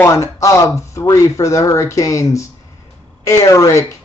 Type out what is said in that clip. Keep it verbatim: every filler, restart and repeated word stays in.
One of three for the Hurricanes, Eric.